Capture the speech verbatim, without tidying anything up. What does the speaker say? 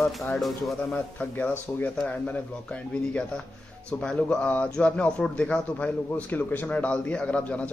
Tired हो चुका था, मैं थक गया था, सो गया था एंड मैंने व्लॉग का एंड भी नहीं किया था। सो भाई लोग जो आपने ऑफ रोड देखा तो भाई लोगों उसकी लोकेशन मैंने डाल दी है, अगर आप जाना।